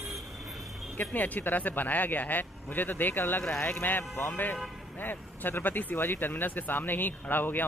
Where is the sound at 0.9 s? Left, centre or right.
Left.